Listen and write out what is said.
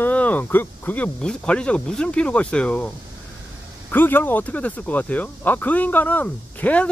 그게 무슨, 관리자가 무슨 필요가 있어요? 그 결과 어떻게 됐을 것 같아요? 아, 그 인간은 계속.